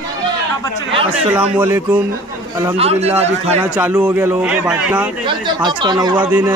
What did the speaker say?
अस्सलाम वालेकुम। अल्हम्दुलिल्लाह अभी खाना चालू हो गया लोगों को बांटना। आज का 9वां दिन है।